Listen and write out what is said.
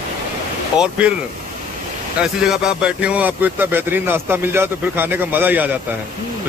और फिर ऐसी जगह पे आप बैठे हो, आपको इतना बेहतरीन नाश्ता मिल जाए तो फिर खाने का मजा ही आ जाता है। तो